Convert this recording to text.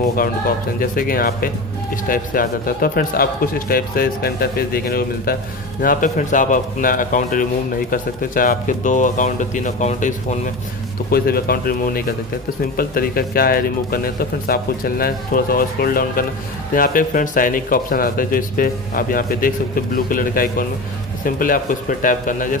Account का option, जैसे कि यहाँ पे इस टाइप से आ जाता है। तो फ्रेंड्स आपको इस टाइप से इसका इंटरफेस देखने को मिलता है। यहाँ पे फ्रेंड्स आप अपना अकाउंट रिमूव नहीं कर सकते, चाहे आपके 2 अकाउंट हो 3 अकाउंट हो इस फ़ोन में, तो कोई से भी अकाउंट रिमूव नहीं कर सकते। तो सिंपल तरीका क्या है रिमूव करने, तो फ्रेंड्स आपको चलना है, थोड़ा सा और स्क्रॉल डाउन करना। तो यहाँ पे फ्रेंड्स साइन इन का ऑप्शन आता है, जो इस पर आप यहाँ पे देख सकते हो ब्लू कलर के आइकॉन में। तो सिंपली आपको इस पर टैप करना है।